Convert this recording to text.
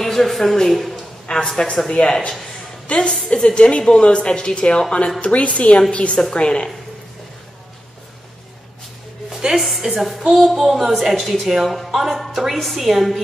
User-friendly aspects of the edge. This is a demi-bullnose edge detail on a 3 cm piece of granite. This is a full bullnose edge detail on a 3 cm